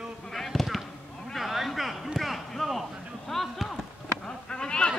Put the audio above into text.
Druga, druga! Brawo! Czas, czas!